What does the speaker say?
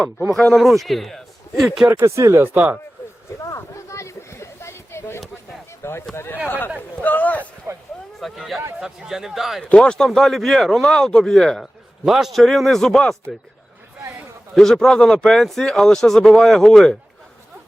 Помахай нам ручкою. Ікер Касільяс, так. Я не вдарю. Хто ж там далі б'є? Роналдо б'є. Наш чарівний зубастик. Він же, правда, на пенсії, але ще забиває голи.